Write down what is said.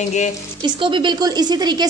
इसको भी बिल्कुल इसी तरीके।